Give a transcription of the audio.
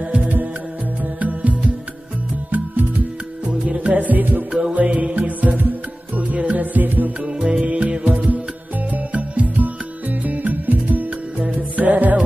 ويرغسي ويزن ويرغسي ويظن.